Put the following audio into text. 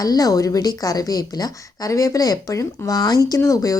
നല്ല ഒരു പിടി കറിവേപ്പില. കറിവേപ്പില എപ്പോഴും വാങ്ങിക്കുന്നത്.